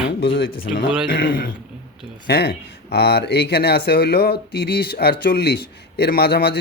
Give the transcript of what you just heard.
বোঝা যাইতেছে না? হ্যাঁ, আর এইখানে আছে হইলো 30 আর 40 এর মাঝামাঝি।